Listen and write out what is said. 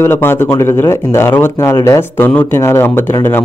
இதில் பார்த்து கொண்டிருக்கிற இந்த 64-9452.